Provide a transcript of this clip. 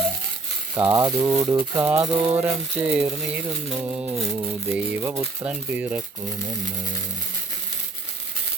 കാതോടു കാതോരം ചേർന്നിരുന്നു ദൈവപുത്രൻ പിറക്കുമെന്ന്.